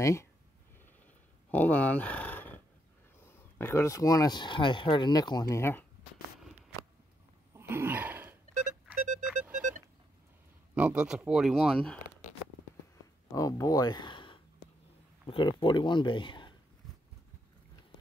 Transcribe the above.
Hold on. I could have sworn I heard a nickel in here. Nope, that's a 41. Oh boy. Look at a 41 be.